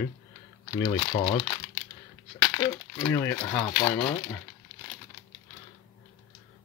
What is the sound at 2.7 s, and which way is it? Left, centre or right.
Speech, centre.